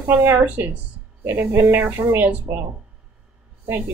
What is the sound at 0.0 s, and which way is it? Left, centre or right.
Speech, right.